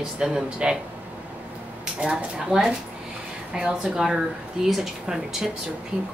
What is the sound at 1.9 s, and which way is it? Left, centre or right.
Speech, centre.